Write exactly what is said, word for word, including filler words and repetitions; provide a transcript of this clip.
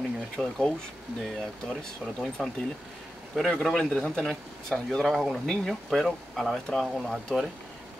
Niños, he hecho de coach de actores, sobre todo infantiles. Pero yo creo que lo interesante no es, o sea, yo trabajo con los niños, pero a la vez trabajo con los actores.